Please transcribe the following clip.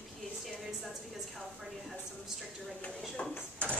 EPA standards. That's because California has some stricter regulations.